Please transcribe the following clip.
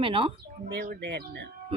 แม่เนาะ เบลแดดน่ะ